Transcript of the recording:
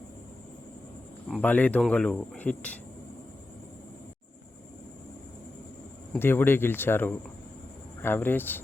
Bhale Dongalu hit. Devude Gelicharu average.